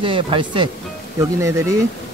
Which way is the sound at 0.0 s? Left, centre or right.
Centre.